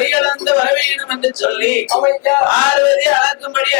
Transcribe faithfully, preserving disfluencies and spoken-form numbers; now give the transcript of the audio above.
இழந்து வரவேணும் என்று சொல்லி பார்வதி அளக்கும்படி.